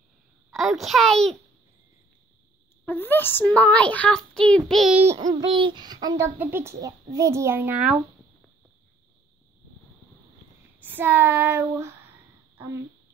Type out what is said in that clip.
Okay, this might have to be the end of the video now. So,